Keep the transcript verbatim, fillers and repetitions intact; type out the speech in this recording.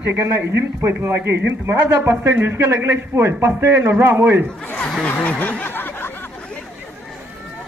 Chekena ilim tipo lage ilim tipo aza pastor nyushke lagile shpo pastor no ramoy.